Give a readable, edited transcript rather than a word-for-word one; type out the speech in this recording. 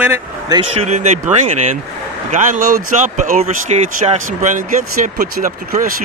Minute, they shoot it and they bring it in. The guy loads up, but overskates. Jackson Brennan gets it, puts it up to Chris, who